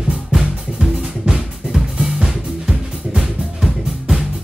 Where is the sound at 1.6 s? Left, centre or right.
Centre.